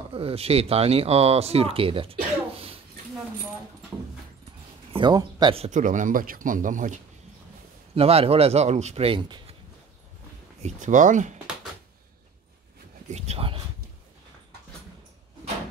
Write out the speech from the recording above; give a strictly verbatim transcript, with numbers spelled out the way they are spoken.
Sétálni a szürkédet. Jó, nem baj. Jó? Persze, tudom, nem baj, csak mondom, hogy... Na várj, hol ez a alusprénk? Itt van. Itt van.